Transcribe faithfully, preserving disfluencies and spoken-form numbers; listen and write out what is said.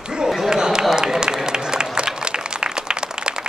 黒。